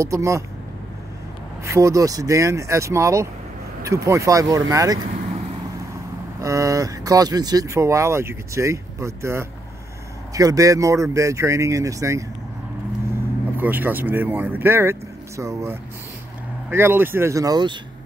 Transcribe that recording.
Altima four-door sedan S model, 2.5 automatic. Car's been sitting for a while, as you can see, but it's got a bad motor and bad training in this thing. Of course, customer didn't want to repair it, so I got it listed as an O's.